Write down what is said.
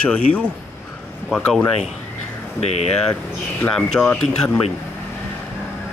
Sở hữu quả cầu này để làm cho tinh thần mình.